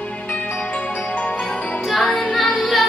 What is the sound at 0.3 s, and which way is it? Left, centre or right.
Music, left.